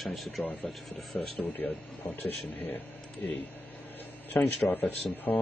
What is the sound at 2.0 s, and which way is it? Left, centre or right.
Speech, left.